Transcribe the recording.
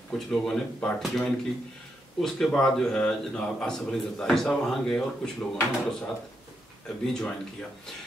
कुछ लोगों ने पार्टी ज्वाइन की। उसके बाद जो है जनाब आसिफ अली ज़रदारी साहब वहाँ गए और कुछ लोगों ने उनके साथ भी ज्वाइन किया।